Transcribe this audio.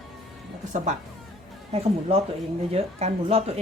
แล้วก็สะบัด ให้เขาหมุนรอบตัวเองเยอะๆการหมุนรอบตัวเอง